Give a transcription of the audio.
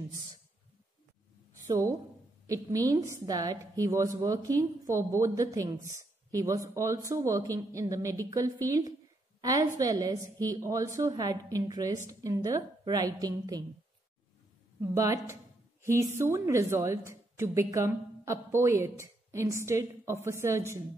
So it means that he was working for both the things. He was also working in the medical field as well as he also had interest in the writing thing. But he soon resolved to become a poet instead of a surgeon.